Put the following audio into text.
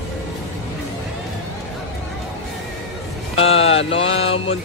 ᱱᱚᱣᱟ ᱢᱚᱧᱪ।